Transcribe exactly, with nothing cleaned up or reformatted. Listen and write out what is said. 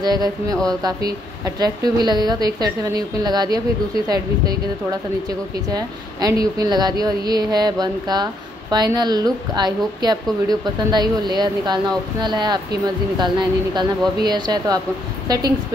जाएगा इसमें और काफ़ी अट्रैक्टिव भी लगेगा। तो एक साइड से मैंने यूपिन लगा दिया, फिर दूसरी साइड भी इस तरीके से थोड़ा सा नीचे को खींचा है एंड यूपिन लगा दिया। और ये है बन का final look. I hope कि आपको वीडियो पसंद आई हो। लेयर निकालना ऑप्शनल है, आपकी मर्जी, निकालना है नहीं निकालना। बॉबी हेयर्स है तो आप सेटिंग्स।